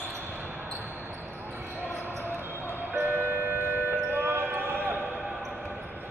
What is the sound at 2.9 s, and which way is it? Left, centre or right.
Music, right.